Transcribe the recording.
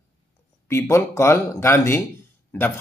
People call Gandhi the